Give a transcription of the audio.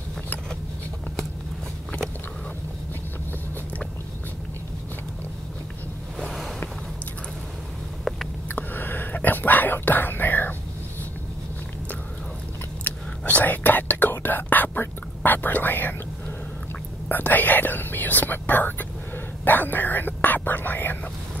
And while down there, I say I got to go to Opera, Opryland. They had an amusement park down there in Opryland.